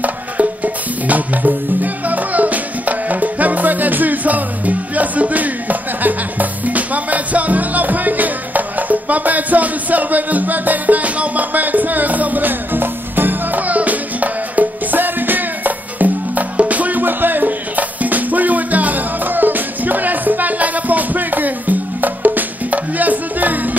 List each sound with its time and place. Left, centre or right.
1.0 s music: right